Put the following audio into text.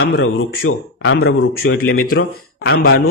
આમ્ર વૃક્ષો. આમ્ર વૃક્ષો એટલે મિત્રો આંબાનું.